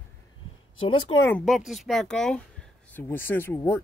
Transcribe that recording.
So let's go ahead and buff this back off. So since we worked